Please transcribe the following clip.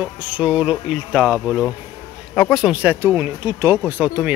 Solo il tavolo. No, questo è un set unico, tutto costa 8.000.